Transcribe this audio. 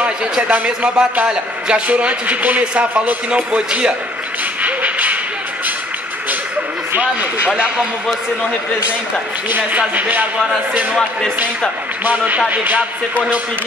A gente é da mesma batalha. Já chorou antes de começar, falou que não podia. Mano, olha como você não representa. E nessas ideias agora você não acrescenta. Mano, tá ligado, você correu perigo.